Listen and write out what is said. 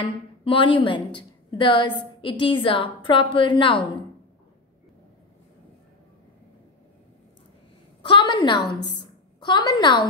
Monument. Thus, it is a proper noun. Common nouns. Common nouns.